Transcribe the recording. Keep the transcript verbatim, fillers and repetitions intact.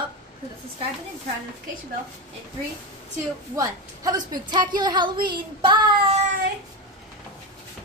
Click the subscribe button and turn on the notification bell. In three, two, one. Have a spectacular Halloween. Bye!